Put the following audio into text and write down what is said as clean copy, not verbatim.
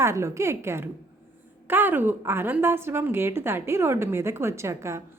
కారులోకి ఎక్కారు. Car ఆనందాశ్రమం gate దాటి road మీదకు వచ్చాక.